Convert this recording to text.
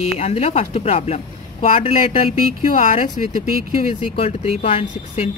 అందులో first problem, quadrilateral PQRS with PQ is equal to 3.6 cm.